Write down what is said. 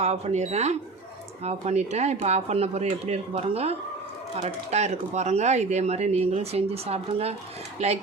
Of பண்ணிடுறேன். Of பண்ணிட்டேன். இப்போ ஆஃப் பண்ண பிறகு எப்படி இருக்குது பாருங்கள், கரெக்டாக இருக்குது பாருங்கள். இதே மாதிரி நீங்களும் செஞ்சு சாப்பிடுங்க. லைக்.